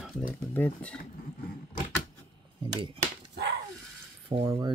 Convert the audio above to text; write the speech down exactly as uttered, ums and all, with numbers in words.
A little bit, maybe forward.